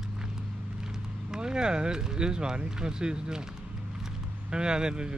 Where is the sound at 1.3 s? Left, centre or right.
Centre.